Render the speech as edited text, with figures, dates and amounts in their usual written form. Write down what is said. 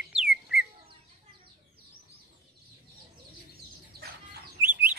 (no speech)